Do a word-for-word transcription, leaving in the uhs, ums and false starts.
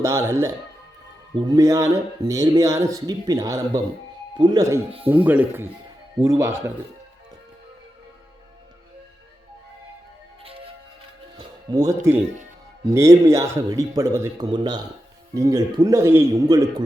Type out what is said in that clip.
அல்ல. உண்மையான நேர்மையான சிரிப்பின் ஆரம்பம் புன்னகை உங்களுக்கு உருவாகிறது. முகத்தில் நேர்மையாக வெளிப்படுவதற்கு முன்னால் நீங்கள் புன்னகையை உங்களுக்குள்.